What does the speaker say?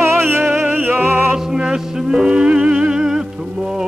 Ясне світло.